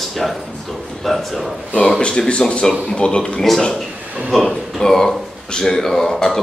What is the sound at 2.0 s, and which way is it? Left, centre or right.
Speech, left.